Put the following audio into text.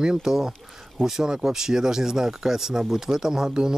То гусенок вообще, я даже не знаю, какая цена будет в этом году.